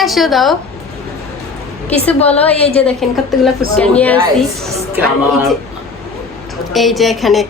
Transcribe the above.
আসো দাও, কিছু বলো। এই যে দেখেন কতগুলো ফুচকা নিয়ে আসছি। আর এই যে এখানে।